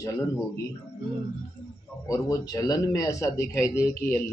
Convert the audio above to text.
जलन होगी और वो जलन में ऐसा दिखाई दे कि ये।